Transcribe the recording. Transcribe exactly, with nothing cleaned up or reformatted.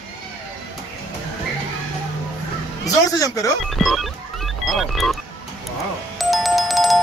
जोर से जंप करो। वाह वाह।